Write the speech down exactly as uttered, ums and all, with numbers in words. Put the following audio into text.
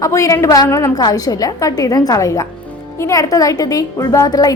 അപ്പോൾ ഈ രണ്ട് ഭാഗങ്ങളും നമുക്ക് ആവശ്യമില്ല, കട്ട് ചെയ്തും കളയുക. ഇനി അടുത്തതായിട്ട് ഇത് ഉൾഭാഗത്തുള്ള.